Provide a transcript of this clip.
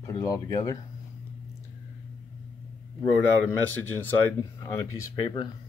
Put it all together. Wrote out a message inside on a piece of paper.